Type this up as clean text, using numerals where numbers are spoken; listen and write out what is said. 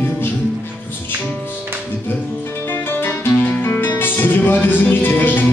Я уже разучилась летать. Судьба безмятежна.